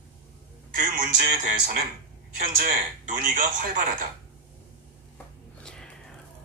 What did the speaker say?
그 문제에 대해서는 현재 논의가 활발하다.